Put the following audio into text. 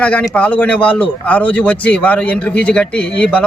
కానీ పాల్గొనే వాళ్ళు ఆ రోజు వచ్చి వారు ఎంట్రీ ఫీజు కట్టి ఈ బల.